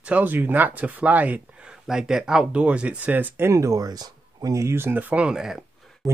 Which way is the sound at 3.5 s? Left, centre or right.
Right.